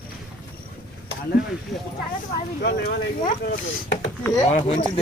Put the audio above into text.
চালাতে পারবি না।